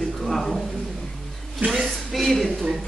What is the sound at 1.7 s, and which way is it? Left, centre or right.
Speech, centre.